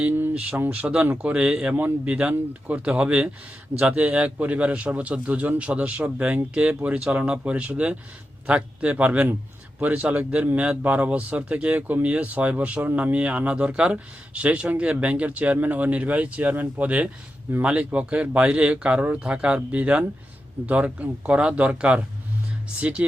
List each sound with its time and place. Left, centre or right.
0.3 s speech: centre